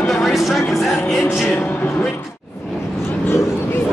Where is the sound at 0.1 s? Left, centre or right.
Centre.